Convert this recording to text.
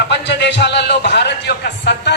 ప్రపంచ దేశాలలో భారత్ యొక్క సత్తా.